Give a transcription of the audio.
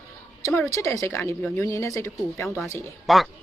ကျမတို့ချစ်တဲ့စိတ်ကနေပြီးတော့ညွညင်တဲ့စိတ်တစ်ခုကိုပြောင်းသွားစေတယ်။